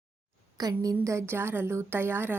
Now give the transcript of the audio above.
ಕಣ್ಣಿಂದ ಜಾರಲು ತಯಾರ.